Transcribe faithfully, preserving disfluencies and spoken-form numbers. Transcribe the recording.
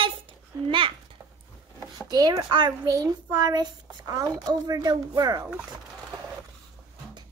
Map. There are rainforests all over the world.